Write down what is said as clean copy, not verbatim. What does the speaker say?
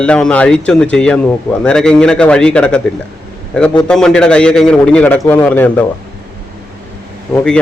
എല്ലാം ഒന്ന് അഴിച്ചൊന്ന് ചെയ്യാൻ നോക്കുക. അന്നേരമൊക്കെ ഇങ്ങനെയൊക്കെ വഴി കിടക്കത്തില്ല. ഇതൊക്കെ പുത്തൻ വണ്ടിയുടെ കൈയൊക്കെ ഇങ്ങനെ ഒടിഞ്ഞ് കിടക്കുക എന്ന് പറഞ്ഞാൽ എന്തുവാ നോക്കിക്കേ.